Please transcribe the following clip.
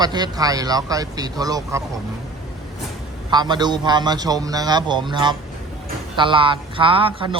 ประเทศไทยแล้วก็ FC ทั่วโลกครับผม พามาดูพามาชมนะครับผมนะครับ ตลาดค้าขน